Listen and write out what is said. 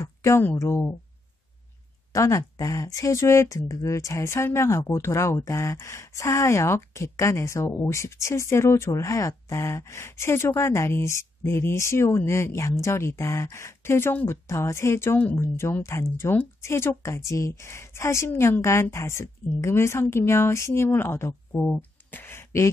북경으로 떠났다. 세조의 등극을 잘 설명하고 돌아오다 사하역 객관에서 57세로 졸하였다. 세조가 내린 시호는 양절이다. 태종부터 세종, 문종, 단종, 세조까지 40년간 다섯 임금을 섬기며 신임을 얻었고.